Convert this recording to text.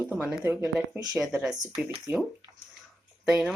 તો મને થયું કે let me share the recipe with you. તો એના